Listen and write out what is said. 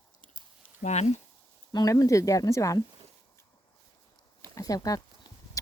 หวาน มองได้มันถืกแดดมันสิหวาน แซ่บคัก